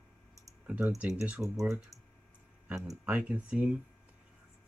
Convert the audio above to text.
I don't think this will work. And an icon theme.